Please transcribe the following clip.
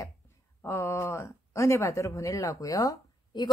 은혜 받으러 보내려고요. 이거.